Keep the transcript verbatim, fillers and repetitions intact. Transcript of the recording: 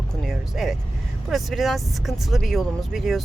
Dokunuyoruz. Evet. Burası biraz sıkıntılı bir yolumuz biliyorsunuz.